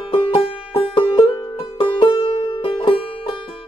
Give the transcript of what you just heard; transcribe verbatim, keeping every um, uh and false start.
(no speech)